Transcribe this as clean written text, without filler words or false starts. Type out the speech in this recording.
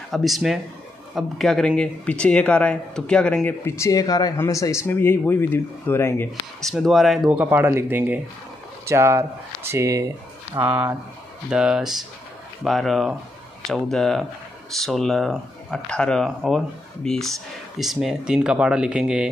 अब इसमें अब क्या करेंगे, पीछे एक आ रहा है तो क्या करेंगे, पीछे एक आ रहा है, हमेशा इसमें भी यही वही विधि दोहराएंगे। इसमें 2 आ रहा है, 2 का पहाड़ा लिख देंगे, 4 6 8 10 12 14 16 18 और 20। इसमें 3 का पहाड़ा लिखेंगे।